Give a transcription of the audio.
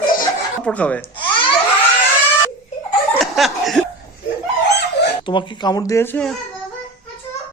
থাপ্পড় খাবে। তোমাকে কামড় দিয়েছে?